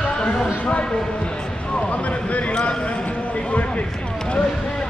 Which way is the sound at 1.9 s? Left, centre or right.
Left.